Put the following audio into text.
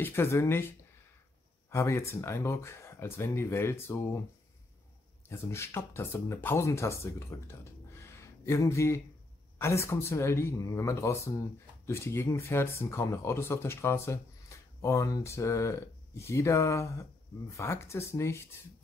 Ich persönlich habe jetzt den Eindruck, als wenn die Welt so, ja, so eine Stopptaste oder eine Pausentaste gedrückt hat. Irgendwie alles kommt zum Erliegen. Wenn man draußen durch die Gegend fährt, es sind kaum noch Autos auf der Straße und jeder wagt es nicht,